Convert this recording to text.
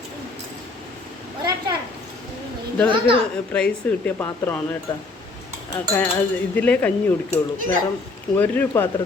ഇതവർക്ക് price കിട്ടിയ പാത്രമാണ് കേട്ടോ. ഇതിലേ കഞ്ഞി കുടിക്കുള്ളൂ, വേറെ ഒരു പാത്രത്തിൽ.